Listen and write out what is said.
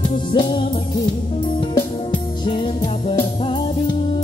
Semakin cinta berpadu.